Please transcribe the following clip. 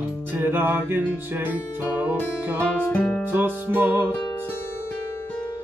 Til dagen skjenkt av okkar stort og smått.